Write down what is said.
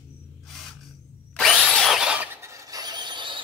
(no speech)